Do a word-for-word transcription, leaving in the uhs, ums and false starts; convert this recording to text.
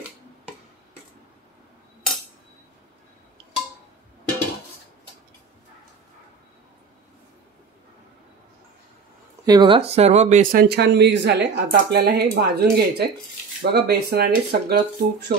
हे बघा, सर्व बेसन छान मिक्स झाले. आता आपल्याला हे भाजून घ्यायचंय. बघा, बेसनाने सगळं तूप.